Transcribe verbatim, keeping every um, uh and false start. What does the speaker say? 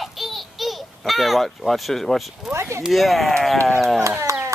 Okay, watch, watch it, watch. Yeah.